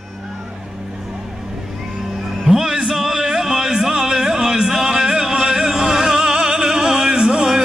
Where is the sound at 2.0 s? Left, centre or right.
Centre.